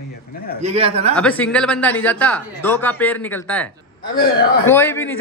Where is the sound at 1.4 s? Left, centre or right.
Centre.